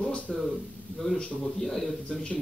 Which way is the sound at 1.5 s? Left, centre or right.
Centre.